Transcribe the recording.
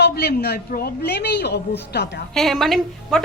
Problem নয়, problem এই অবস্থাটা। হ্যাঁ, মানে।